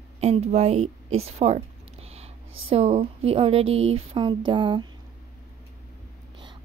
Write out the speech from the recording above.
and y is 4. So we already found the